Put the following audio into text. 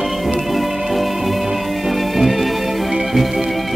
(no speech)